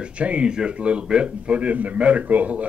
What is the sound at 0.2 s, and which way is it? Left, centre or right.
A man's voice, right.